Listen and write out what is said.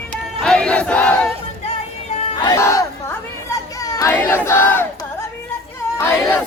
மாவிளக்கே. சரவிளக்கே.